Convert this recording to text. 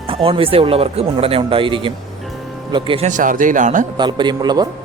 On visa ഉള്ളവർക്ക് മുൻഗണന ഉണ്ടായിരിക്കും. ലൊക്കേഷൻ ഷാർജയിലാണ്. താല്പര്യമുള്ളവർ.